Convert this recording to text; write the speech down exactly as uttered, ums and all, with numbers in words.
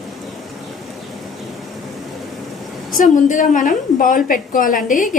So ముందుగా మనం bowl పెట్టుకోవాలండి.